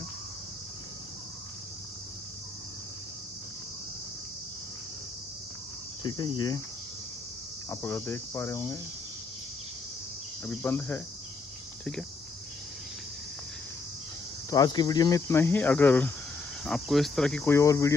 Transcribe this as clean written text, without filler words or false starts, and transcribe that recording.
ठीक है, ये आप अगर देख पा रहे होंगे अभी बंद है। ठीक है, तो आज के वीडियो में इतना ही। अगर आपको इस तरह की कोई और वीडियो